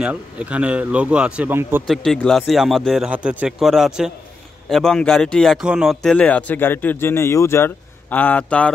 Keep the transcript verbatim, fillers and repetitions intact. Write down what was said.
এখানে লোগো আছে এবং প্রত্যেকটি গ্লাসই আমাদের হাতে চেক করা আছে এবং গাড়িটি এখনও তেলে আছে। গাড়িটির যিনি ইউজার তার।